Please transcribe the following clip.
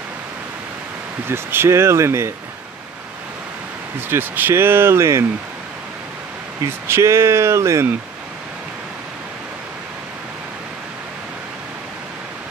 He's just chilling it. He's just chilling. He's chilling.